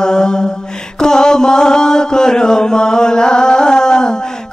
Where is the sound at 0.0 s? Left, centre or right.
Centre.